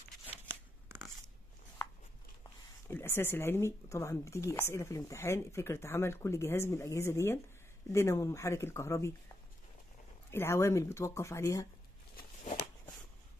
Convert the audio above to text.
الأساس العلمي طبعا بتيجي أسئلة في الامتحان، فكرة عمل كل جهاز من الأجهزة دي، دينامو، المحرك الكهربي، العوامل بتوقف عليها.